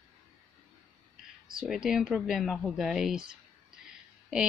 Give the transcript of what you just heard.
So, ito yung problema ko, guys.